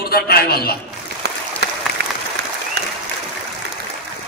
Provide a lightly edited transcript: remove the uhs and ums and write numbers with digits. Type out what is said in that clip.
जोरदार टाळ्या वाजवा.